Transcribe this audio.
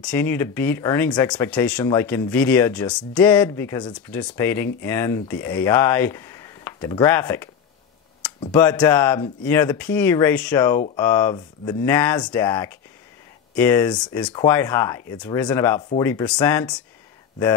Continue to beat earnings expectation like NVIDIA just did because it's participating in the AI demographic. But, you know, the PE ratio of the NASDAQ is quite high. It's risen about 40%. The